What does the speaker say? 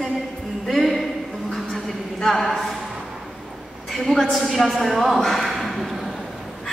분들 너무 감사드립니다. 대구가 집이라서요.